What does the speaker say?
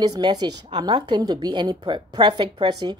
This message, I'm not claiming to be any perfect person.